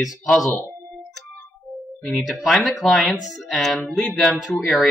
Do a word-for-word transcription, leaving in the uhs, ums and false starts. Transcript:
Puzzle. We need to find the clients and lead them to areas.